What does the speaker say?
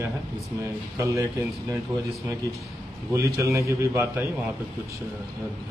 है। इसमें कल एक इंसिडेंट हुआ जिसमें कि गोली चलने की भी बात आई, वहाँ पे कुछ।